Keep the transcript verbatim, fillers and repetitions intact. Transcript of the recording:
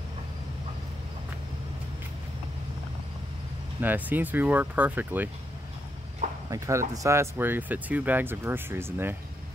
Now it seems to work perfectly. I cut it to size where you fit two bags of groceries in there.